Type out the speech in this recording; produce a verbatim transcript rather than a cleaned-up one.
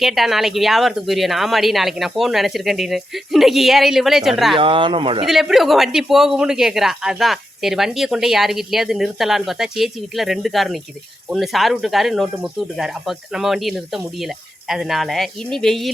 கேட்டா நாளைக்கு வியாபாரத்துக்கு போயிருவேன். ஆமாடி, நாளைக்கு நான் ஃபோன் நினச்சிருக்கேன்டின்னு. இன்னைக்கு ஏறையில் இவளே சொல்றா. சரியான மழை. இதில் எப்படி உங்கள் வண்டி போகும்னு கேட்குறா. அதான் சரி, வண்டியை கொண்டு யார் வீட்லயாவது நிறுத்தலான்னு பார்த்தா சேச்சி வீட்டில் ரெண்டு கார் நிற்கிது. ஒன்று சார் வீட்டுக்காரு, இன்னொன்று முத்து வீட்டுக்காரு. அப்போ நம்ம வண்டியை நிறுத்த முடியலை. அதனால இனி வெயில்.